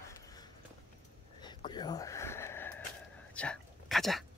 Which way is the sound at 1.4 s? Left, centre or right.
Centre.